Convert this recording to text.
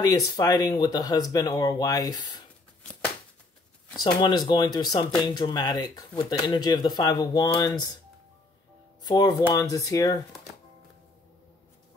Is fighting with a husband or a wife. Someone is going through something dramatic with the energy of the Five of Wands. Four of Wands is here.